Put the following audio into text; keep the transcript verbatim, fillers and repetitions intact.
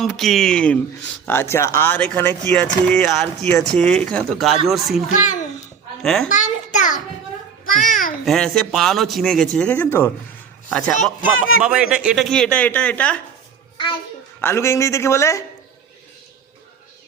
Pumpkin. আচ্ছা, আর এখানে কি আছে? আর কি আছে এখানে? তো গাজর, সিম ফিম। হ্যাঁ। হ্যাঁ, সে পানও চিনে গেছে, দেখেছেন তো? আচ্ছা বা- বা- বাবা, এটা এটা কি? এটা এটা এটা আলুকে ইংরেজিতে কি বলে?